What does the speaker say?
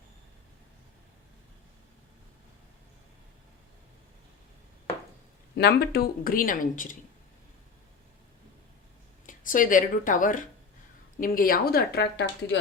Number 2 green aventurine. So ಇದೆರಡು tower, ನಿಮಗೆ ಯಾವುದು ಅಟ್ರಾಕ್ಟ್ ಆಗ್ತಿದೆಯೋ.